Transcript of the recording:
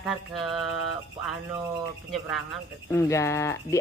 Ntar ke anu penyeberangan. Enggak, di.